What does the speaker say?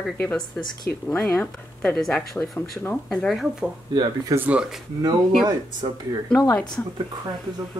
Parker gave us this cute lamp that is actually functional and very helpful. Yeah, because look, no lights up here. No lights. What the crap is up